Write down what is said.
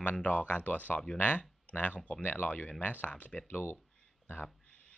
มันรอการตรวจสอบอยู่นะของผมเนี่ยรออยู่เห็นไหม31 รูปนะครับ